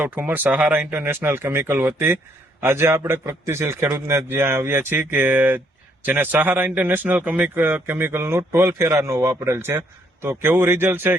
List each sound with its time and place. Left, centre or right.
0.0 s a man's voice: right